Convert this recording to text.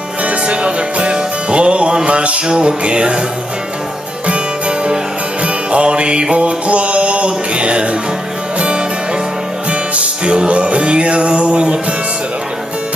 Just sitting on their playing. Blow on my show again. On evil glow again. Still loving you. Just sit up there.